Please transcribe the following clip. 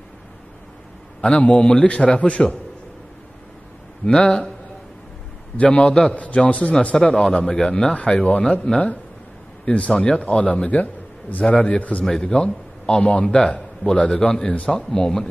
Ana mo'minlik sharafi shu. Na jamodat, jonsiz narsalar olamiga, na hayvonot, na insoniyat olamiga zarar yetkazmaydigan, omonda bo'ladigan inson mo'min.